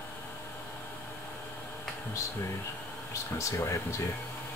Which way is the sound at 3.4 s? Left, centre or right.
Left.